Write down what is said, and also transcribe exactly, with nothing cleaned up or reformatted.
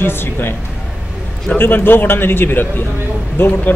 चीज़ सीख रहे हैं। तकरीबन दो फुट हमने नीचे भी रख दिया, दो फुट कर।